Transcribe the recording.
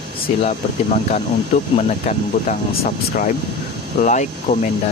sila pertimbangkan untuk menekan butang subscribe, like, komen dan